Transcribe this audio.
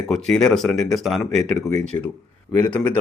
കൊച്ചിയിലെ റെസിഡന്റിന്റെ സ്ഥാനം ഏറ്റെടുക്കുകയും ചെയ്തു. വേലുത്തമ്പി.